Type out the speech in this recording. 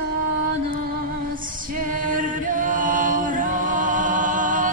Za nas cierpiał.